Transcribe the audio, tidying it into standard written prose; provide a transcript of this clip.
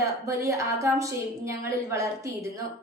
വലിയ ആകാംക്ഷയും ഞങ്ങളിൽ വളർത്തിയിരുന്നു.